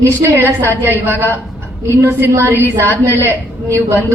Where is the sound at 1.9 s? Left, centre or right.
Right.